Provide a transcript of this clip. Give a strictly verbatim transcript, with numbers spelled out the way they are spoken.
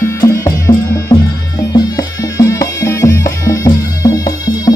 (no speech)